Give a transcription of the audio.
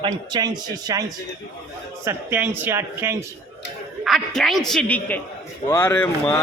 85, 86, 87, 88, 88 DK. वा रे मा.